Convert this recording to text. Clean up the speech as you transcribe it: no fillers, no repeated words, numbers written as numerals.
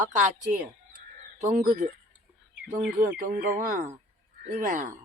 காய்ச்சி தொங்குது. தொங்கவும் இவன்.